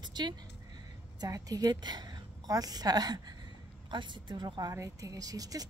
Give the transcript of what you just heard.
Байна. За, тэгээд гол сэдэв рүүгээ оръё. Тэгээ шилжилт.